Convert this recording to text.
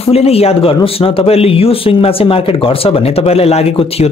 आफूले नै याद गर्नुहोस् न, तपाईहरुले यो स्विङमा चाहिँ मार्केट घट्छ भन्ने तपाईहरुलाई लागेको थियो।